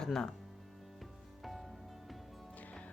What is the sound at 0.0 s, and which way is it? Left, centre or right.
Speech, centre.